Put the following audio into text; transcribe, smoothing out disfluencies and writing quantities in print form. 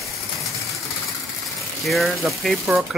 Here the paper.